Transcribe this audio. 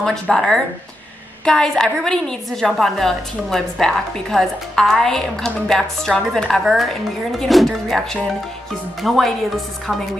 Much better. Guys, everybody needs to jump onto Team Libz back because I am coming back stronger than ever, and we're gonna get Hunter's reaction. He has no idea this is coming.